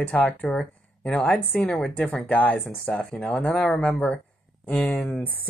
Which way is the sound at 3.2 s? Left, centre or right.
Centre.